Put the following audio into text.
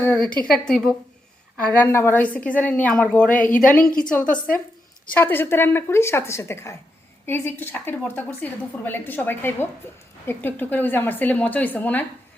ঠিক রাখতে হইব। আর রান্না বাড়া হয়েছে কি জানেন নি, আমার ঘরে ইদানিং কি চলতেছে, সাথে সাথে রান্না করি, সাথে সাথে খায়। এই যে একটু শাকের ভর্তা করছি, এটা দুপুরবেলা একটু সবাই খাইবো একটু একটু করে। ওই যে আমার ছেলে মজা হয়েছে মনে হয়।